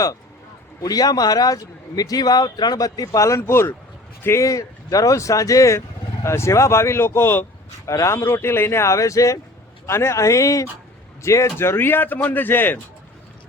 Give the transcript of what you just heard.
ઉડિયા મહારાજ, મીઠી વાવ, ત્રણબત્તી, પાલનપુરથી દરરોજ સાંજે સેવાભાવી લોકો રામ રોટી લઈને આવે છે અને અહીં જે જરૂરિયાતમંદ છે.